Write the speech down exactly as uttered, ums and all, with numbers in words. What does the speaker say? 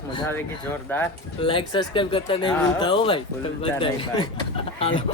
મજા આવી ગઈ જોરદાર. લાઈક સબસ્ક્રાઇબ કરતા નહીં ભૂલતા હો ભાઈ. ભૂલતા નહીં ભાઈ. હાલો.